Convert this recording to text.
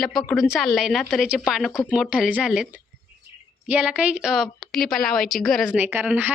पकडून चाललाय ना, तर याचे पानं खूप मोठाले झालेत. याला काही क्लिपा लावायची गरज नाही, कारण हा.